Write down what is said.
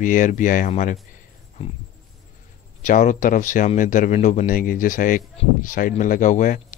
Air भी आए हमारे। हम चारों तरफ से हम इधर विंडो बनाएंगे, जैसा एक साइड में लगा हुआ है।